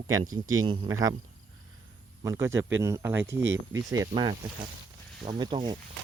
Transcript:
แก่นจริง ๆนะครับ มันก็จะเป็นอะไรที่วิเศษมากนะครับ เราไม่ต้อง